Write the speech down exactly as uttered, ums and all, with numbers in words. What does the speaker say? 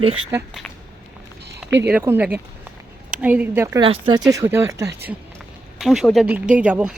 ডেস্কটা ঠিক এরকম লাগে। এই দিক দিয়ে একটা রাস্তা আছে, সোজাও একটা আছে। আমি সোজা দিক দিয়েই যাবো।